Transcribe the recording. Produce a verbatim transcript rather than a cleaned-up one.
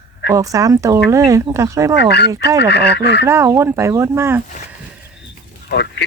ออกสามโตวเลยมันก็เคยมาออกเลขไทยแล้วก็ออกเลขลาววนไปวนมา ออก